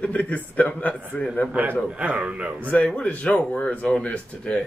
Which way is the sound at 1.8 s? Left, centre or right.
Centre.